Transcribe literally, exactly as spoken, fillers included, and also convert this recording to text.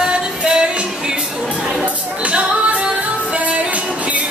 Thank you. Lord, I thank you.